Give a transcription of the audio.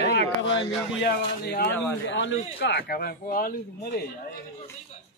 Media वाले आलू, आलू का कर रहे हैं? वो आलू तो मरे जाए।